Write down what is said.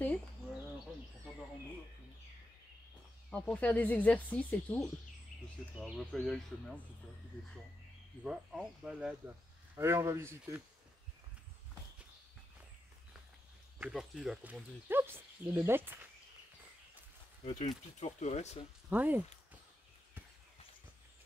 Ouais, enfin, pour faire de la rando, là. Alors pour faire des exercices et tout. Je sais pas, on va pas y aller un chemin en tout cas qui descend. Qui va en balade. Allez, on va visiter. C'est parti là, comme on dit. Oups, les bébêtes. Ça va être une petite forteresse. Hein. Ouais.